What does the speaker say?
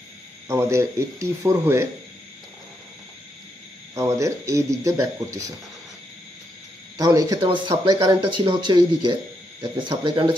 আমাদের এই T4 হয়ে আমাদের এই দিক দিয়ে ব্যাক করতেছে। তাহলে এক্ষেত্রে আমার সাপ্লাই কারেন্টটা ছিল হচ্ছে এই দিকে, that means supply কারেন্টটা।